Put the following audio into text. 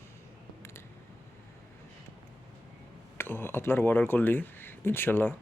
তো আপনার অর্ডার করলে ইনশাল্লাহ।